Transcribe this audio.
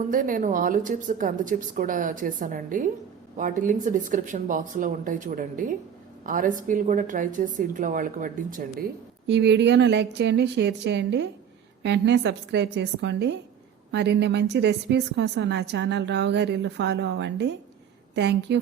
ముందే నేను ఆలు చిప్స్, కంద చిప్స్ కూడా చేశానండి. వాటి లింక్స్ డిస్క్రిప్షన్ బాక్స్లో ఉంటాయి, చూడండి. ఆ రెసిపీలు కూడా ట్రై చేసి ఇంట్లో వాళ్ళకి వడ్డించండి. ఈ వీడియోను లైక్ చేయండి, షేర్ చేయండి, వెంటనే సబ్స్క్రైబ్ చేసుకోండి. మరిన్ని మంచి రెసిపీస్ కోసం నా ఛానల్ రావు గారి ఇల్లు ఫాలో అవ్వండి. Thank you.